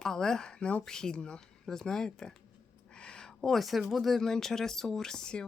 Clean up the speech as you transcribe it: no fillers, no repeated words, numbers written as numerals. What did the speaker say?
Але необхідно, ви знаєте? Ось, буде менше ресурсів.